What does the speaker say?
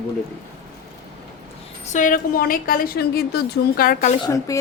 বলে দিই। সো এরকম অনেক কালেকশন কিন্তু ঝুমকার কালেকশন পেয়ে।